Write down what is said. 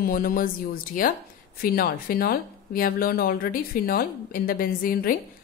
Monomers used here. Phenol. Phenol, we have learned already, phenol in the benzene ring.